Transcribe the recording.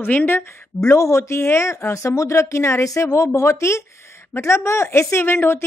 Wind blow होती है समुद्र किनारे से, वो बहुत ही मतलब ऐसी विंड होती।